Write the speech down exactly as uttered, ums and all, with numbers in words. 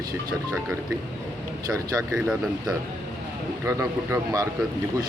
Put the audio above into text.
चर्चा करते. चर्चा केल्यानंतर कुठं ना कुठं मार्ग निघू.